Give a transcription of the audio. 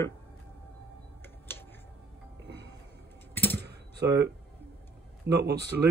So nut wants to